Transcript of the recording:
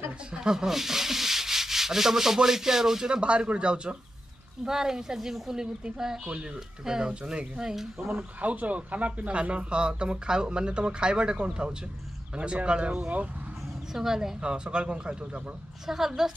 ଆଚ୍ଛା, ତମେ ସବୁବେଳେ ଏଠି ରହୁଛ ନା ବାହାରେ କୋଉଠି ଯାଉଛ? ବାହାରେ ମିଶା ଯିବୁ କୁଲି ବୁତି ପାଇଁ। କୁଲି ବୃତ୍ତି ପାଇଁ ଯାଉଛ ନାଇଁ କି? ତମେ ଖାଉଛ ଖାନା ପିନା? ଖାନା, ହଁ, ତମ ଖାଉ ମାନେ ତମ ଖାଇବାଟା କଣ ଥାଉଛି ମାନେ ସକାଳେ? ଆଉ ସକାଳେ? ହଁ, ସକାଳେ କଣ ଖାଇଥାଉଛ ଆପଣ? ସକାଳ 10।